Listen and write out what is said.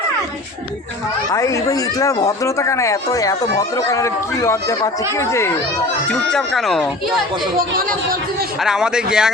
আরে ভাই, ইতনা ভদ্রতা কেন? এত এত ভদ্র কেন রে? কি লজ্জা পাচ্ছে? কি হয়েছে? চুপচাপ কেন? আরে আমাদের গ্যাং।